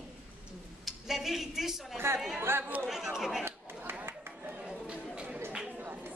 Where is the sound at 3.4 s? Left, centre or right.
Right.